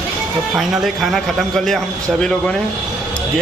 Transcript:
तो फाइनली खाना ख़त्म कर लिया हम सभी लोगों ने।